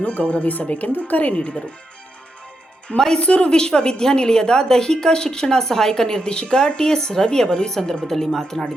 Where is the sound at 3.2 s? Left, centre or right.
Left.